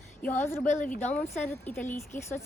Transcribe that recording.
Його зробили відомим серед італійських.